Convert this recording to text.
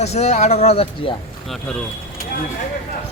আছে 18,000 টাকা। 18।